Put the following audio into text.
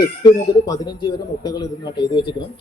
8 മുതൽ 15 വരെ മുട്ടകൾ ഇടുന്ന ചെയ്ത് വെച്ചിരിക്കണം.